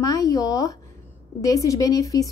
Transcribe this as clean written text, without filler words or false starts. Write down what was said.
Maior desses benefícios.